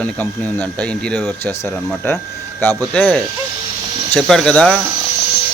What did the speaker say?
Company ఉందంట, interior work చేస్తారనమాట. కాకపోతే చెప్పాడు కదా.